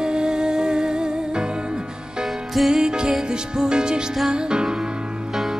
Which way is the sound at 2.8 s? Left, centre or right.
Centre.